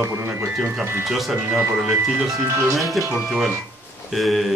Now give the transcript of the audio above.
Por una cuestión caprichosa ni nada por el estilo, simplemente porque, bueno,